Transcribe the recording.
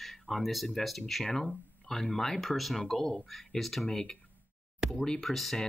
On this investing channel, on my personal goal is to make 40%